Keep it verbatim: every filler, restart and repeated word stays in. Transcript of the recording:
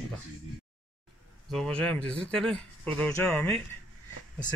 За уважаемите зрители, продължаваме. Да се